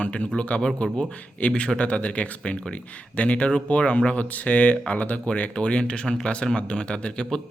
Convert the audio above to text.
কন্টেন্টগুলো কভার করব, এই বিষয়টা তাদেরকে এক্সপ্লেন করি। দেন এটার উপর আমরা হচ্ছে আলাদা করে একটা ওরিয়েন্টেশন ক্লাসের মাধ্যমে তাদেরকে।